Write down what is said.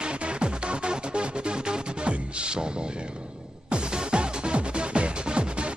Insomnia. Yeah.